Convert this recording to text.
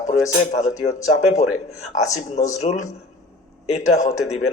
রয়েছে। ভারতীয় চাপে পড়ে আসিফ নজরুল এটা হতে দিবেন।